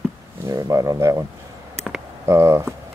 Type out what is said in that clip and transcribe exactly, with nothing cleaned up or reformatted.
Yeah, we might on that one. Uh,